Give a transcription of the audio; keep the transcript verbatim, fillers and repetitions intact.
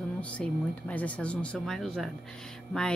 Eu não sei muito, mas essas não são mais usadas. Mas